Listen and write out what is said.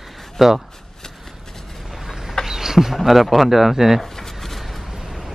Tuh. Ada pohon di dalam sini.